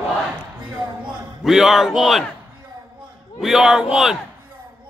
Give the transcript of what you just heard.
We are one. We are one. We are one.